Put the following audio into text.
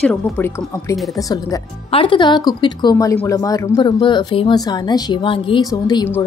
ரொம்ப பிடிக்கும் அப்படிங்கிறத சொல்லுங்க. அடுத்ததா குக் வித் கோமாளி மூலமா ரொம்ப ரொம்ப ஃபேமஸான சிவாங்கி. ஸோ வந்து இவங்களோட